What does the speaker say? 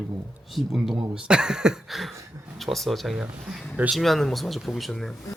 힙 운동하고 있어요. 좋았어, 장이야. 열심히 하는 모습 아주 보기 좋네요.